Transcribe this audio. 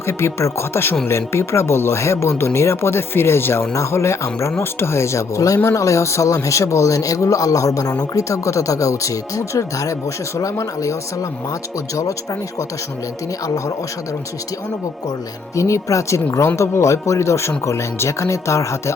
পিঁপড়ার কথা শুনলেন। পিঁপড়া বলল, হে বন্ধু, নিরাপদে ফিরে যাও, না হলে আমরা নষ্ট হয়ে যাব। সুলাইমান আলাইহিসসালাম হেসে বললেন, এগুলো আল্লাহর বানানো, কৃতজ্ঞতা থাকা উচিত। সমুদ্রের ধারে বসে সুলাইমান আলাইহিসসালাম মাছ ও জলজ প্রাণীর কথা শুনলেন। তিনি আল্লাহর অসাধারণ সৃষ্টি অনুভব করলেন। তিনি প্রাচীন গ্রন্থালয় পরিদর্শন করলেন, যেখানে তার হাতে